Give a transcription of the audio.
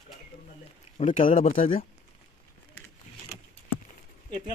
ನೋಡಿ, ಕೆಳಗಡೆ ಬರ್ತಾ ಇದೆಯಾ?